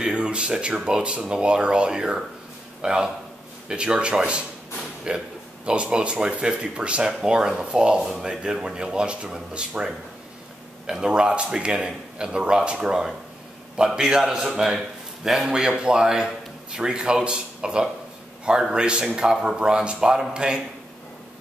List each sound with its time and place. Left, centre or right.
0.0 s a sound: centre
0.8 s a man's voice: centre
10.9 s a man's voice: centre